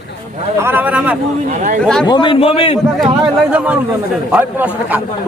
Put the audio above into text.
মমিন মমিন। 1500 টাকা।